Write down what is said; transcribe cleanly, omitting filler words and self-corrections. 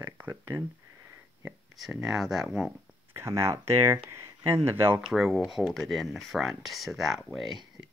That clipped in. Yep. So now that won't come out there, and the Velcro will hold it in the front, so that way it